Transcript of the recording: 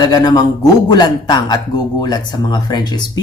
Talaga namang gugulantang at gugulat sa mga French.